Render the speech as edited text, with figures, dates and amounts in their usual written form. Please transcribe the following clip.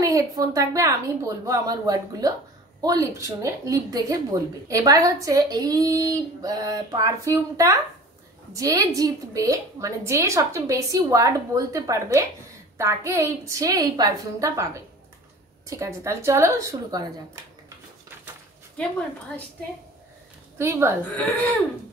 Headphone থাকবে, আমি বলবো আমার ওয়ার্ডগুলো, ও লিপ শুনে লিপ দেখে বলবে। এবার হচ্ছে এই পারফিউমটা যে জিতবে, মানে যে সবচেয়ে বেশি ওয়ার্ড বলতে পারবে তাকে সে এই পারফিউমটা পাবে। ঠিক আছে, তাহলে চলো শুরু করা যাক। কে বল ফার্স্টে? তুই বল।